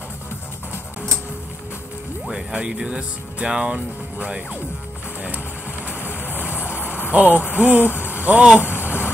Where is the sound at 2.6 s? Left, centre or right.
Centre.